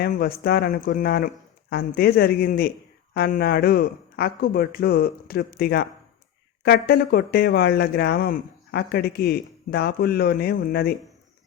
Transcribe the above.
వస్తారనుకున్నాను, అంతే జరిగింది అన్నాడు అక్కుబొట్లు తృప్తిగా. కట్టెలు కొట్టేవాళ్ల గ్రామం అక్కడికి దాపుల్లోనే ఉన్నది.